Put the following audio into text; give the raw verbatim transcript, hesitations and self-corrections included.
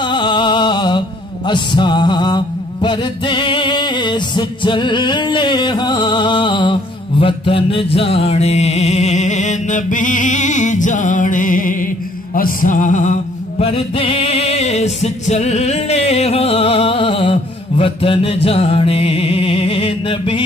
असां परदेस चले हाँ, वतन जाने नबी जाने। असां परदेस चले हाँ, वतन जाने नबी।